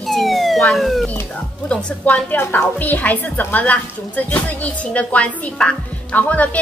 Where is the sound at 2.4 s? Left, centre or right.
Left.